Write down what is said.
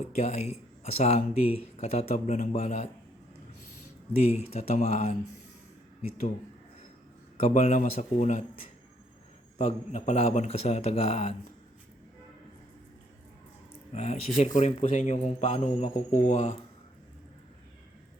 Ay asahang di katatabla ng bala at di tatamaan nito. Kabal naman sa kunat pag napalaban ka sa tagaan. Share ko rin po sa inyo kung paano makukuha.